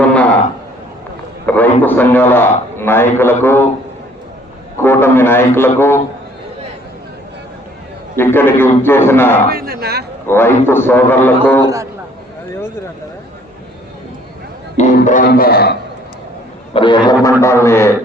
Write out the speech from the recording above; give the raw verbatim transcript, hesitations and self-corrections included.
ఉన్న రైతు సంఘాల నాయకులకు, కూటమి నాయకులకు, ఇక్కడికి విచ్చేసిన రైతు సోదరులకు, ఈ ప్రాంత మరి ఎర్రమంటాలని.